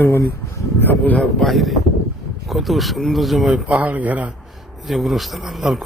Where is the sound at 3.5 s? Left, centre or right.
Right.